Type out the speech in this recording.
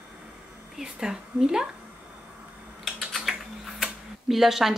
Wer ist da? Mila? Mila scheint